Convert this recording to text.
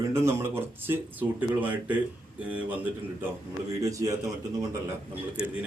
വീണ്ടും നമ്മൾ കുറച്ച് സൂട്ടുകളുമായിട്ട് വന്നിട്ടുണ്ട് കേട്ടോ. നമ്മൾ വീഡിയോ ചെയ്യാത്ത മറ്റൊന്നും കൊണ്ടല്ല, നമ്മൾ കരുതി.